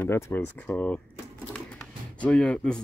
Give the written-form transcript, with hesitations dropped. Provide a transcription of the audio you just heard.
That's what it's called. So yeah, this is.